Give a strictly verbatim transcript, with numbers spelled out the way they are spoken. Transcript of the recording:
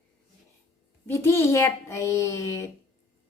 วิธีเฮ็ดไอ้